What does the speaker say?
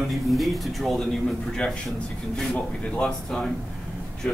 Don't even need to draw the Newman projections. You can do what we did last time.